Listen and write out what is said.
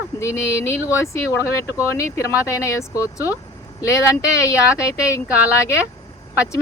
దీన్ని నీళ్ళు పోసి ఉడకబెట్టుకొని తిరుమాత అయినా వేసుకోవచ్చు, లేదంటే ఈ ఆకైతే ఇంకా అలాగే పచ్చి.